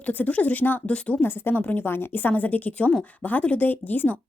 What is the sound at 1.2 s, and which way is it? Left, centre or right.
Speech, left.